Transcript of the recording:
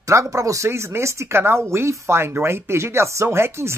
Trago para vocês neste canal Wayfinder, um RPG de ação hack and